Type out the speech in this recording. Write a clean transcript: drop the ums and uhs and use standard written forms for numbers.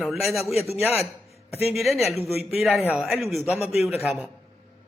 တော့လိုင်သာကိုရသူများအစင်ပြေတဲ့နေရာလူဆိုပြီးပေးထားတဲ့ဟာကိုအဲ့လူတွေကိုသွားမပေးဘူးတခါမှ။